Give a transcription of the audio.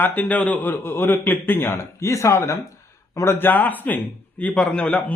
ചാറ്റിന്റെ ഒരു ക്ലിപ്പിംഗ് ആണ്. ഈ സാധനം നമ്മുടെ ജാസ്മിൻ ഈ പറഞ്ഞ പോലെ.